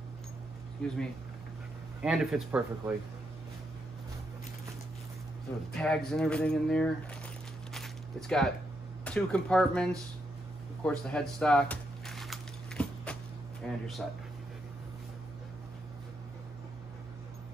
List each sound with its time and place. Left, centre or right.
0.8 s speech: centre
5.7 s speech: centre
7.7 s coin: centre
9.0 s speech: centre
10.8 s a sound: centre
13.6 s speech: centre